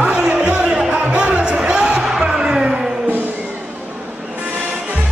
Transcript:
Ay, ay, ay, agárrese, ¡épale!